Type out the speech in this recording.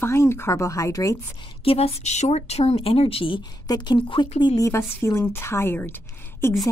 Refined carbohydrates give us short-term energy that can quickly leave us feeling tired.